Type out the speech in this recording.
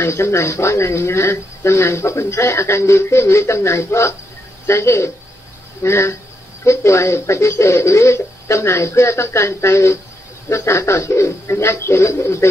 จำหน่ายเพราะอะไรนะฮะจำหน่ายเพราะคนไข้อาการดีขึ้นหรือจำหน่ายเพราะสาเหตุ นะคะผู้ป่วยปฏิเสธหรือจำหน่ายเพื่อต้องการไป รักษาต่อที่อื่นอันนี้เขียนระบุไป